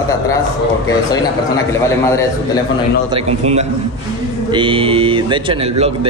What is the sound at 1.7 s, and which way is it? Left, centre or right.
Speech, centre.